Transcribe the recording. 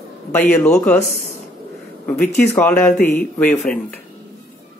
by a locus which is called as the wavefront.